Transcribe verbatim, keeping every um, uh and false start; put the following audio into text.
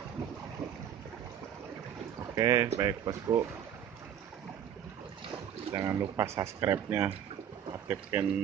Oke, baik bosku, jangan lupa subscribe-nya, aktifkan.